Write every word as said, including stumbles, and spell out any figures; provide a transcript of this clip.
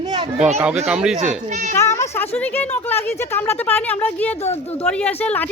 ক- কাউকে কামড়িয়েছে? তা আমার শাশুড়িকে নখ লাগিয়েছে, কামড়াতে পারেনি। আমরা গিয়ে দ- দ- দৌড়িয়ে এসে লাঠি।